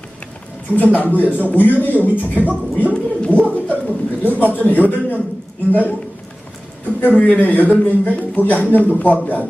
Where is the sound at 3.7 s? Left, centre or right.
Right.